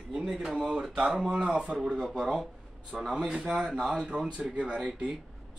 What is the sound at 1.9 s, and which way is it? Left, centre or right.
Speech, centre.